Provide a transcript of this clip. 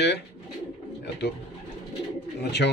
Ja tu naciągnę.